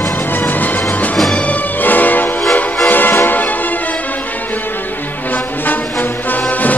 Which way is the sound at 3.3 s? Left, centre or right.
Left.